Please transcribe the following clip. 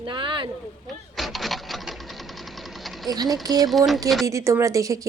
না না। এখানে কে বোন কে দিদি তোমরা দেখে।